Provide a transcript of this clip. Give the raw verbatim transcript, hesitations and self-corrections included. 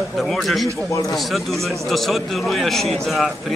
Da možeš da sodeluješ i da.